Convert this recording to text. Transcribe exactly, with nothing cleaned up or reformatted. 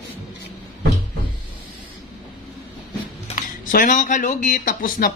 So, yung mga kalugi, tapos na.